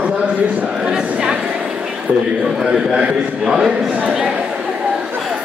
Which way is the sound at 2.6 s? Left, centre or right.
Centre.